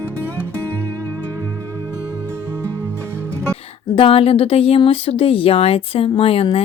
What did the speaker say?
Далі додаємо сюди яйця, майонез.